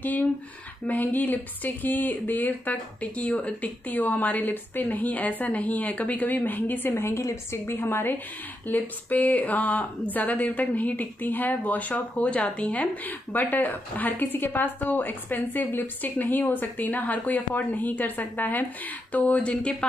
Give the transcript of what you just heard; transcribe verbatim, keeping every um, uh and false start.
कि महंगी लिपस्टिक ही देर तक टिकी हो टिकती हो हमारे लिप्स पे, नहीं, ऐसा नहीं है। कभी कभी महंगी से महंगी लिपस्टिक भी हमारे लिप्स पे ज़्यादा देर तक नहीं टिकती हैं, वॉश ऑफ हो जाती हैं। बट हर किसी के पास तो एक्सपेंसिव लिपस्टिक नहीं हो सकती ना, हर कोई अफोर्ड नहीं कर सकता है। तो जिनके पास